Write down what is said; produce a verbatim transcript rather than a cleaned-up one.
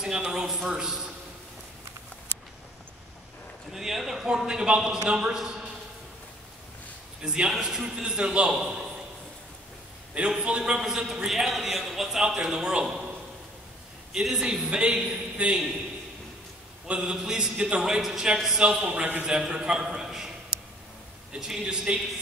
On the road first. And then the other important thing about those numbers is the honest truth is they're low. They don't fully represent the reality of what's out there in the world. It is a vague thing whether the police get the right to check cell phone records after a car crash. It changes state to